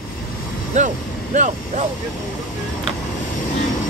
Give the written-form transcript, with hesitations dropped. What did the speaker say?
No, no, no.